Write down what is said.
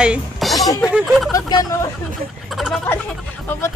Ba't ganun? Iba pala. Maputi.